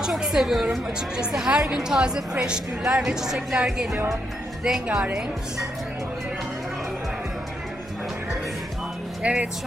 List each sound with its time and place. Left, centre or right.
0.0 s a woman's voice: centre
4.6 s a woman's voice: centre
9.2 s speech: centre